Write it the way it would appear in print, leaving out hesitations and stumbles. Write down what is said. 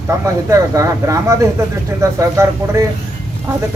ತಮ್ಮ ಹಿತ ಗ್ರಾಮದ ಹಿತದೃಷ್ಟಿಯಿಂದ ಸಹಕಾರ ಕೊಡ್ರಿ. ಅದಕ್ಕೆ.